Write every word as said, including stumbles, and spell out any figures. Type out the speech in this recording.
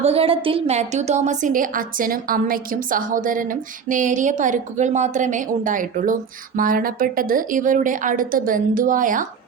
അപകടത്തിൽ മാത്യു തോമസിന്റെ അച്ഛനും അമ്മയ്ക്കും സഹോദരനും നേരിയ പരുക്കുകൾ മാത്രമേ ഉണ്ടായിട്ടുള്ളൂ. മരണപ്പെട്ടത് ഇവരുടെ അടുത്ത ബന്ധുവായ.